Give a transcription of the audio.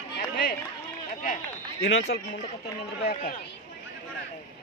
ಇನ್ನೊಂದ್ ಸ್ವಲ್ಪ ಮುಂದಕ್ಕೆ ನಿಂದ್ರಬೇಕ.